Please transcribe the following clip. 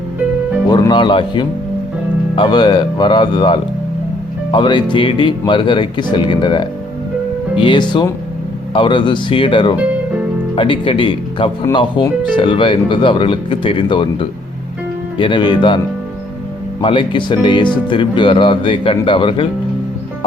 ஒரு நாள் ஆகியும் அவர் வராததால் அவரை தேடி மறுகரைக்கு செல்கின்றன. இயேசும் அவரது சீடரும் அடிக்கடி கப்பர்நகூம் செல்வ என்பது அவர்களுக்கு தெரிந்த ஒன்று. எனவேதான் மலைக்கு சென்ற இயேசு திரும்பி வராததை கண்ட அவர்கள்.